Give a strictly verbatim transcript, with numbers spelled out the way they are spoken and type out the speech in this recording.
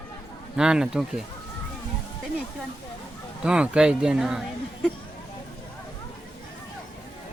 ના ના, તું કે, તું કહી દે ને.